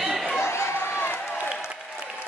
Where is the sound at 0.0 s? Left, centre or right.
Centre.